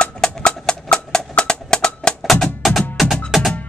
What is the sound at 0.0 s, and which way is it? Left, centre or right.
Percussion, centre.